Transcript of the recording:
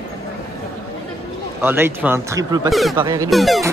Oh là, il te fait un triple backflip arrière.